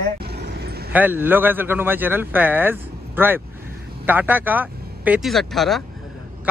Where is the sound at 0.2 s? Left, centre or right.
Right.